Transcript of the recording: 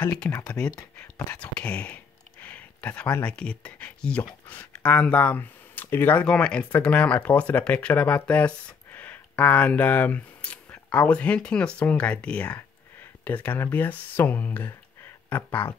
Leaking out a bit, but that's okay. That's how I like it. Yo. And if you guys go on my Instagram, I posted a picture about this, and I was hinting a song idea. There's gonna be a song about